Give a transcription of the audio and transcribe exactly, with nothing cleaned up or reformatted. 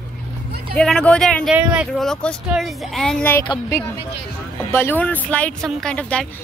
We're gonna go there and there are like roller coasters and like a big balloon slide, some kind of that.